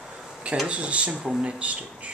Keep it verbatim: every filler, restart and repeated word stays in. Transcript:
Okay, this is a simple knit stitch.